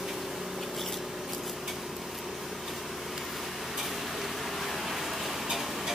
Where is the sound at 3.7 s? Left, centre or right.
Centre.